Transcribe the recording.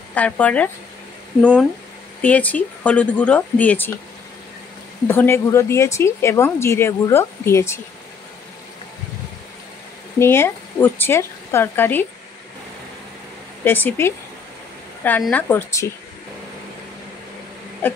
তারপরে নুন দিয়েছি, হলুদ গুঁড়ো দিয়েছি, ধনে গুঁড়ো দিয়েছি এবং জিরে গুঁড়ো দিয়েছি। নিয়ে উচ্ছের তরকারি রেসিপি রান্না করছি।